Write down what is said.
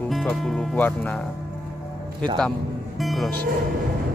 2020 warna hitam glossy.